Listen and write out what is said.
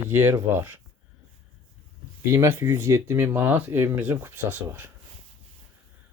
Yer var. Qiymət 107 min manat, evimizin kupçası var.